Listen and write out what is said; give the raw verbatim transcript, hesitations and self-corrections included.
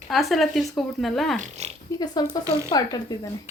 ಆಸೆ ಎಲ್ಲ ತೀರ್ಸ್ಕೊಬಿಟ್ನಲ್ಲ, ಈಗ ಸ್ವಲ್ಪ ಸ್ವಲ್ಪ ಆಟಾಡ್ತಿದ್ದಾನೆ.